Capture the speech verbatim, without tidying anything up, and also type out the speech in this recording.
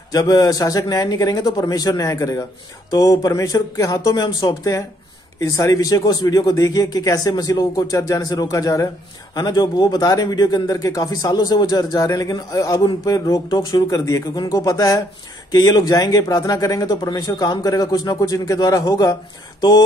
जब शासक न्याय नहीं करेंगे तो परमेश्वर न्याय करेगा। तो परमेश्वर के हाथों में हम सौंपते हैं इस सारी विषय को। इस वीडियो को देखिए कि कैसे मसीह लोगों को चर्च जाने से रोका जा रहा है, है ना। जो वो बता रहे हैं वीडियो के अंदर के काफी सालों से वो चर्च जा रहे हैं, लेकिन अब उन पर रोक टोक शुरू कर दी है, क्योंकि उनको पता है कि ये लोग जाएंगे, प्रार्थना करेंगे तो परमेश्वर काम करेगा, कुछ ना कुछ इनके द्वारा होगा। तो।